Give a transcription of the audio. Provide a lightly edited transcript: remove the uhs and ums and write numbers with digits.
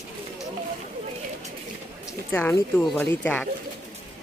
จ้ามีตู้บริจาค